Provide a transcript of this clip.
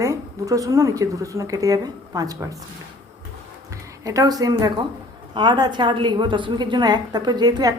দুটো শূন্য, নিচে দুটো শূন্য কেটে যাবে, 5%। এটাও সেম দেখো, 8 আছে, 8 লিখবো, দশমিকের জন্য 1, তারপর যেহেতু এক।